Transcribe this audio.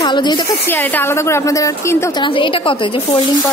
ভালো, যেহেতু একটা চেয়ার, এটা আলাদা করে আপনাদের আর কিনতে হচ্ছে না। এটা কত? যে ফোল্ডিং করা।